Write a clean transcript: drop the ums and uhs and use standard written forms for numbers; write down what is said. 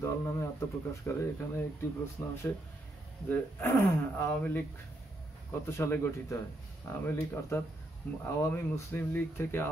দল নামে আত্মপ্রকাশ করে। এখানে একটি প্রশ্ন আসে যে আওয়ামী লীগ কত সালে গঠিত হয়? আওয়ামী লীগ অর্থাৎ আওয়ামী মুসলিম লীগ থেকে।